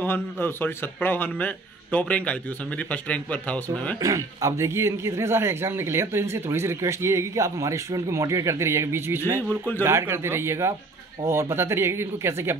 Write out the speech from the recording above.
भवन, सॉरी सतपुड़ा भवन में टॉप रैंक आई थी, उसमें मेरी फर्स्ट रैंक पर था उसमें मैं। अब देखिए इनकी इतने सारे एग्जाम निकले हैं, तो इनसे थोड़ी सी रिक्वेस्ट ये है कि आप हमारे स्टूडेंट को मोटिवेट करते रहिएगा, बीच बीच में बिल्कुल गाइड करते रहिएगा और बताते रहिएगा कि इनको कैसे क्या।